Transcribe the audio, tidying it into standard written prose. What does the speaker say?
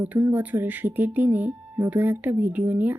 নতুন বছরের শীতের দিনে নতুন একটা ভিডিও নিয়ে।